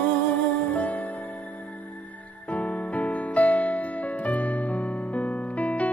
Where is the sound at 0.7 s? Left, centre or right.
Left.